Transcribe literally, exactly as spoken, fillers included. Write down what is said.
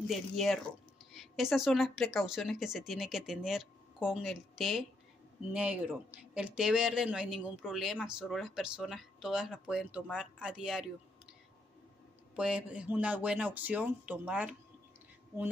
Del hierro. Esas son las precauciones que se tiene que tener con el té negro. El té verde no hay ningún problema, solo las personas todas las pueden tomar a diario. Pues es una buena opción tomar una.